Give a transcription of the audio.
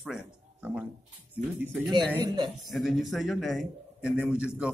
Friends. So I'm going to you say your name, and then you say your name, and then we just go.